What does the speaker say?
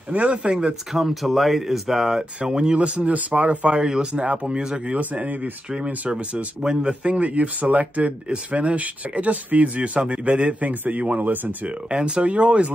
And the other thing that's come to light is that when you listen to Spotify or you listen to Apple Music or you listen to any of these streaming services, when the thing that you've selected is finished, it just feeds you something that it thinks that you want to listen to. And so you're always